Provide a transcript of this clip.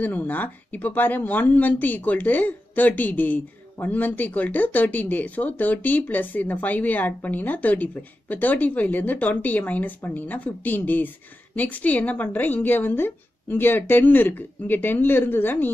எழுதணும்னா இப்போ பாரு, 1 month equal to 30 day, 1 month equal to 13 day. So 30 plus இந்த 5 ஆட் பண்ணினா 35. இப்போ 35லேருந்து 20யை மைனஸ் பண்ணினா 15 டேஸ். நெக்ஸ்ட் என்ன பண்ணுறேன், இங்கே வந்து இங்கே 10 இருக்குது. இங்கே 10ல இருந்து தான் நீ.